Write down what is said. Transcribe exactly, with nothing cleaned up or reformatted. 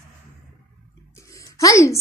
هل.